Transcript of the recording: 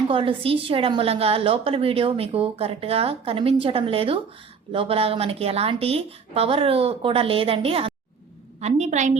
వాళ్ళు సీజ్ చేయడం మూలంగా లోపల వీడియో మీకు కరెక్ట్గా కనిపించడం లేదు. లోపల మనకి ఎలాంటి పవర్ కూడా లేదండి. అన్ని ప్రైమ్.